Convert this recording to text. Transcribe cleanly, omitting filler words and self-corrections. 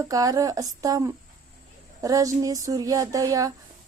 अस्ता Rajani Suryoday.